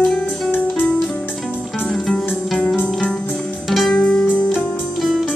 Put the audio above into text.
(no speech)